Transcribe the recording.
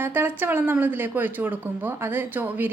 തിളച്ച വെള്ളം നമ്മൾ ഇതിലേക്ക് ഒഴിച്ചു കൊടുക്കുമ്പോൾ അത്.